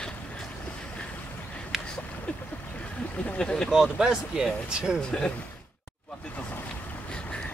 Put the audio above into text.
Tylko odbezpiecz. Płaty to są.